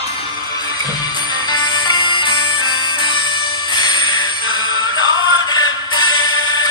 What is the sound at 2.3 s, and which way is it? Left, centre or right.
Music, left.